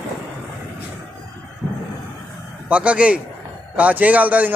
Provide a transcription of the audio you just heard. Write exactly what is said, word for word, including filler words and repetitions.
పక్కకి కా చేయగలుగుతుంది.